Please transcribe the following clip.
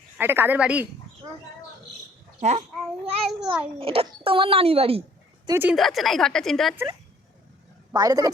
আর এটা কাদের বাড়ি? হ্যাঁ, এটা তোমার নানি বাড়ি। তুমি চিনতে পারছো না? এই ঘরটা চিনতে পারছো না? বাইরে থেকে।